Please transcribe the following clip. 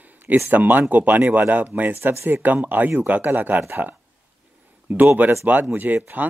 इस सम्मान को पाने वाला मैं सबसे कम आयु का कलाकार था। 2 बरस बाद मुझे फ्रांस।